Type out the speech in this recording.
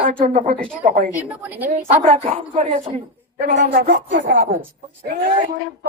জন্য প্রতিষ্ঠিত হয়নি। আমরা ঘাম করিয়েছি, এবার আমরা রক্ত ঝরাবো।